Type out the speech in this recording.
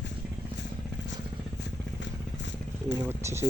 এই হচ্ছে সেই।